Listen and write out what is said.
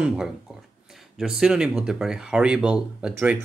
ভয়ঙ্কর, যার সিনোনিম হতে পারে হরিবল বা।